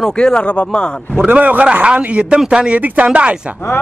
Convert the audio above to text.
Kii la raba ma ahan. Warnimayo qaraxaan iyo damtaan iyo digtaan dhacaysa.